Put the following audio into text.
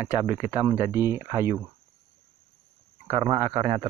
Cabai kita menjadi layu karena akarnya.